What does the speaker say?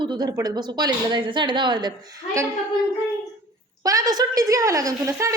तू धडपडत बसू, कॉलेजला जायचं, 10:30 वाजल्यात. पण आता सुट्टीच घ्यावं लागेल तुला. साडे.